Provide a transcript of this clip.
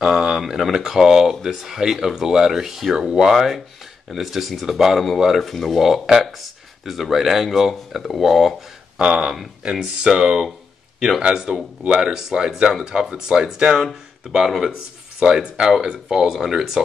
And I'm going to call this height of the ladder here y, and this distance at the bottom of the ladder from the wall x. This is the right angle at the wall. And so, you know, as the ladder slides down, the top of it slides down, the bottom of it slides out as it falls under itself.